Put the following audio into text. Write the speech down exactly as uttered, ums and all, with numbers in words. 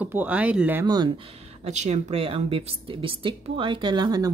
Ko po ay lemon. At syempre, ang beef bistik po ay kailangan ng